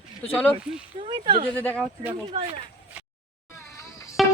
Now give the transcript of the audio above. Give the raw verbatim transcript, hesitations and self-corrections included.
তো চলো, যেতে যেতে দেখা হচ্ছে, দেখো।